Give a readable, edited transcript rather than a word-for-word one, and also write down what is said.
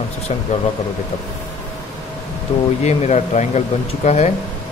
Construction draw करोगे तब। तो ये मेरा ट्रायंगल बन चुका है।